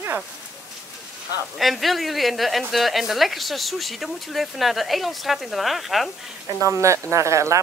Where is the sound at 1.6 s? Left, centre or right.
Centre.